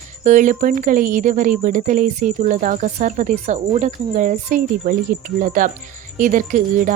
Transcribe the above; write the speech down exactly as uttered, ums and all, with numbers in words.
ஏழு பெண்களை இதுவரை விடுதலை செய்துள்ளதாக சர்வதேச ஊடகங்கள் செய்தி வெளியிட்டுள்ளது. இதற்கு ஈடாக.